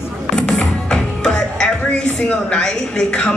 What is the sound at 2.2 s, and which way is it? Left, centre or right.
A man's voice, centre.